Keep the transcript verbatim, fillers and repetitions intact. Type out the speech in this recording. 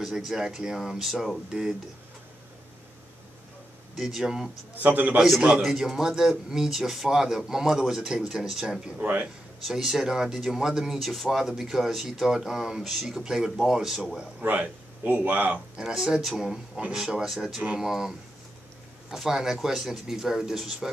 Exactly. Um. So did did your Something about your mother. basically Did your mother meet your father? My mother was a table tennis champion. Right. So he said, uh, did your mother meet your father because he thought um, she could play with balls so well? Right. Oh, wow. And I said to him on the Mhm. show, I said to him, um, I find that question to be very disrespectful.